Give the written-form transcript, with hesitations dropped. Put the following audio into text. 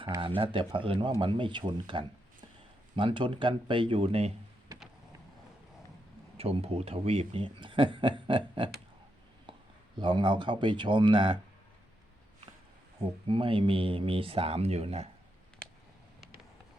คารนะ แต่เผอิญว่ามันไม่ชนกัน มันชนกันไปอยู่ใน ชมพูทวีปนี้ ลองเอาเข้าไปชมนะ6ไม่มีมี3อยู่นะ